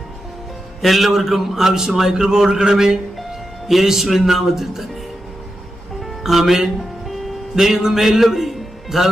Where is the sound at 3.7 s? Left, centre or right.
Centre.